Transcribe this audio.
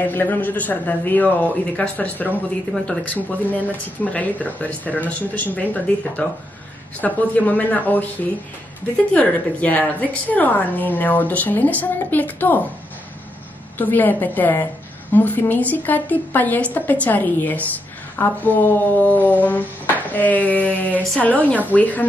Δηλαδή νομίζω το 42, ειδικά στο αριστερό μου πόδι, γιατί το δεξί μου πόδι είναι ένα τσίκι μεγαλύτερο από το αριστερό, ενώ συνήθως συμβαίνει το αντίθετο. Στα πόδια μου εμένα όχι. Δείτε τι ωραίο ρε παιδιά, δεν ξέρω αν είναι όντως, αλλά είναι σαν να είναι πλεκτό. Το βλέπετε; Μου θυμίζει κάτι παλιές ταπετσαρίες από σαλόνια που είχαν.